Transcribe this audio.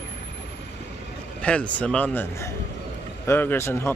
Pälsemannen. Burgers and hot.